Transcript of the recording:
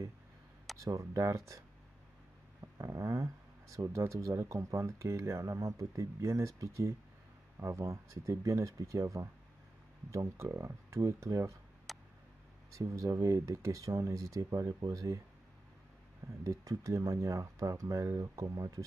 Sur Dart, hein? Sur Dart, vous allez comprendre que la map était bien expliquée avant. C'était bien expliqué avant. Donc, tout est clair. Si vous avez des questions, n'hésitez pas à les poser de toutes les manières, par mail, comment tout.